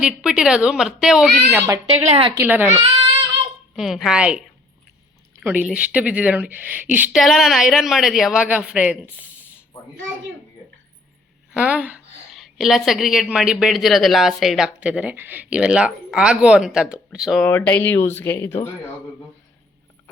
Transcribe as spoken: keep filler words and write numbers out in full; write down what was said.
ಇಟ್ಬಿಟ್ಟಿರೋದು ಮರ್ತೇ ಹೋಗಿದ್ದೀನಿ. ಆ ಬಟ್ಟೆಗಳೇ ಹಾಕಿಲ್ಲ ನಾನು. ಹ್ಞೂ, ಹಾಯ್. ನೋಡಿ, ಇಲ್ಲಿ ಎಷ್ಟು ಬಿದ್ದಿದೆ ನೋಡಿ. ಇಷ್ಟೆಲ್ಲ ನಾನು ಐರನ್ ಮಾಡೋದು ಯಾವಾಗ ಫ್ರೆಂಡ್ಸ್? ಹಾಂ, ಎಲ್ಲ ಸಗ್ರಿಗೇಟ್ ಮಾಡಿ ಬೇಡ್ದಿರೋದೆಲ್ಲ ಆ ಸೈಡ್ ಹಾಕ್ತಿದ್ದಾರೆ. ಇವೆಲ್ಲ ಆಗೋ ಅಂಥದ್ದು. ಸೊ ಡೈಲಿ ಯೂಸ್ಗೆ ಇದು. ಯಾವ್ದು?